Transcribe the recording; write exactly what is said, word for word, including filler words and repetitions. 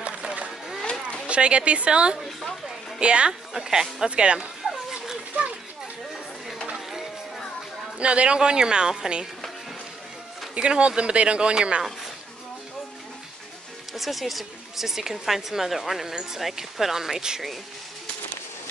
Should I get these, Stella? Yeah? Okay, let's get them. No, they don't go in your mouth, honey. You can hold them, but they don't go in your mouth. Let's go see if Sissy can find some other ornaments that I could put on my tree.